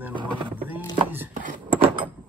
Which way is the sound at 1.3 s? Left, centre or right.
Right.